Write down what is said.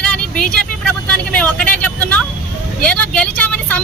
కానీ బీజేపీ ప్రభుత్వానికి మేము ఒక్కటే చెప్తున్నాం, ఏదో గెలిచామని.